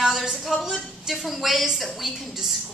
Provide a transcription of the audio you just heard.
Now there's a couple of different ways that we can describe.